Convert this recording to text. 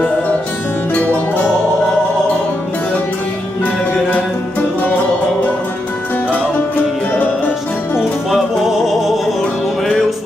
Meu amor, da minha grande dor, não rias, por favor, do meu.